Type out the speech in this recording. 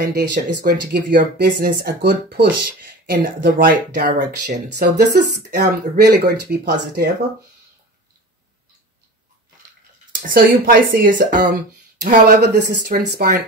Recommendation is going to give your business a good push in the right direction. So this is really going to be positive. So you Pisces, however this is transpiring.